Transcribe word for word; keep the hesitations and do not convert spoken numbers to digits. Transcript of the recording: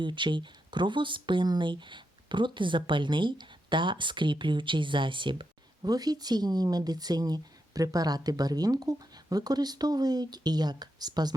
Кровоспинний, протизапальний та скріплюючий засіб. В офіційній медицині препарати барвінку використовують як спазмолітичний.